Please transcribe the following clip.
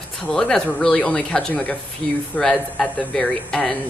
The Lugnuts were really only catching like a few threads at the very end.